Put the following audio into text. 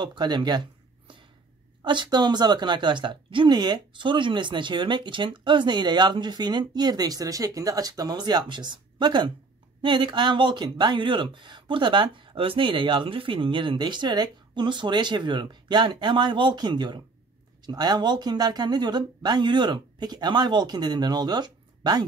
Hop, kalem gel. Açıklamamıza bakın arkadaşlar. Cümleyi soru cümlesine çevirmek için özne ile yardımcı fiilin yer değiştirir şeklinde açıklamamızı yapmışız. Bakın ne dedik? I am walking. Ben yürüyorum. Burada ben özne ile yardımcı fiilin yerini değiştirerek bunu soruya çeviriyorum. Yani am I walking diyorum. Şimdi I am walking derken ne diyordum? Ben yürüyorum. Peki am I walking dediğimde ne oluyor? Ben